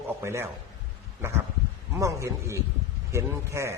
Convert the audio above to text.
ออกไปแล้ว นะครับ มองเห็นอีกเห็นแค่